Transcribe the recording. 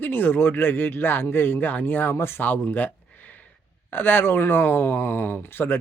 நீங்கள் ரோட்டில் கீட்டில் அங்கே இங்கே அநியாயமாக சாவுங்க. வேறு ஒன்றும் சொல்ல.